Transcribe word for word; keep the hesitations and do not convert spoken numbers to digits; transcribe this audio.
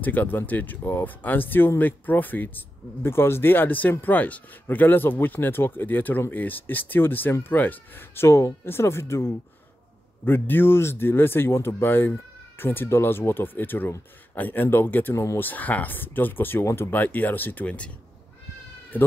Take advantage of and still make profits, because they are the same price, regardless of which network the Ethereum is, it's still the same price. So instead of you to reduce the, let's say you want to buy twenty dollars worth of Ethereum and you end up getting almost half just because you want to buy E R C twenty. It